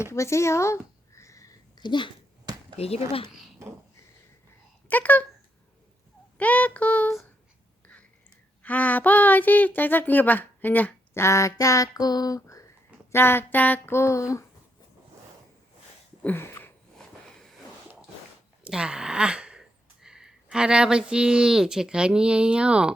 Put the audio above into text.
여기 보세요. 그냥 얘기를 해봐. 까꾸 까꾸. 아버지 짝짝꿍 해봐. 그냥 짝짝꿍 짝짝꿍. 자, 할아버지 제 건이에요.